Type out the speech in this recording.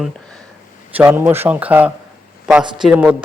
জন্ম সংখ্যা 5টির মধ্যে।